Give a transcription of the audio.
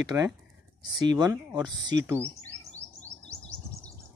हैं C1 और C2।